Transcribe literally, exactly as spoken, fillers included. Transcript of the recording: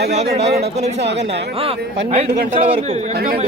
ఆగండి, ఆగండి, ఒక్క నిమిషం ఆగన్నా. పన్నెండు గంటల వరకు పన్నెండు.